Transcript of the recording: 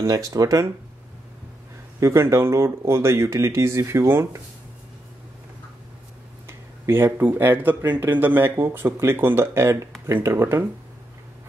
Next button. You can download all the utilities if you want. We have to add the printer in the MacBook, so click on the add printer button.